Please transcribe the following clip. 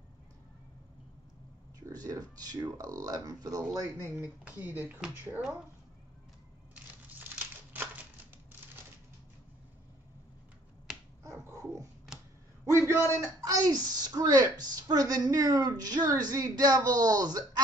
Jersey out of 211 for the Lightning, Nikita Kucherov. Oh, cool. We've got an Ice Scripts for the New Jersey Devils,